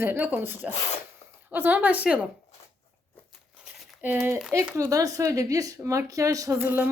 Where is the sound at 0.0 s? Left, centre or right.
Right.